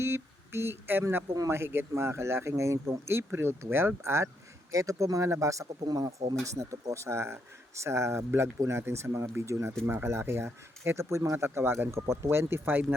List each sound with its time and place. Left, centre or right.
0.0 s a sound: right
1.5 s speech: right
5.8 s speech: right
6.4 s speech: right